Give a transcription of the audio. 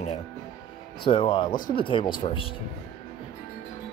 So let's do the tables first.